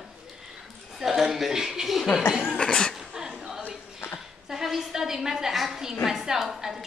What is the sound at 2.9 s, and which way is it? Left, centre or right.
A woman's voice, centre.